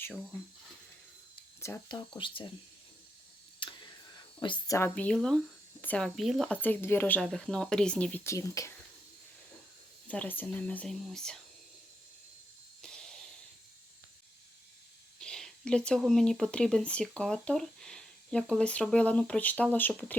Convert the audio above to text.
Чого? Ця також, це ось ця біла, а цих дві рожевих, но різні відтінки. Зараз я ними займуся. Для цього мені потрібен сікатор. Я колись робила, ну, прочитала, що потрібно.